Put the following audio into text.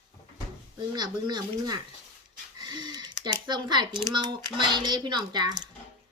เบิ้งเนื้อเบิ้งเนื้อเบิ้งเนื้อ จัดส่งท้ายปีใหม่เลยพี่น้องจ้า